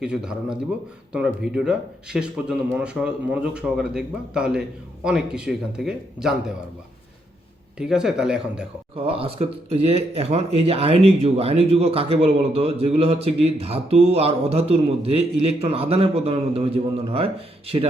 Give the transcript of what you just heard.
কিছু ধারণা দিব। তোমরা ভিডিওটা শেষ পর্যন্ত মনোযোগ সহকারে দেখবা, তাহলে অনেক কিছু এখান থেকে জানতে পারবা। ঠিক আছে, তাহলে এখন দেখো, আজকে এই যে এখন এই যে আয়নিক যৌগ, আয়নিক যৌগ কাকে বলে বলতো? যেগুলো হচ্ছে কি ধাতু আর অধাতুর মধ্যে ইলেকট্রন আদান প্রদানের মাধ্যমে যে বন্ধন হয় সেটা।